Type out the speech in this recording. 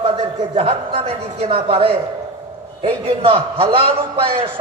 তাদেরকে জাহান্নামে নিতে না পারে, এই জন্য হালাল উপায়ে।